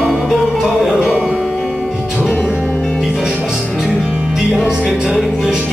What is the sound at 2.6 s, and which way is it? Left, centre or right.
Music, left.